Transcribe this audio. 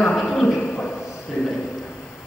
Itu lebih kuat daripada kita.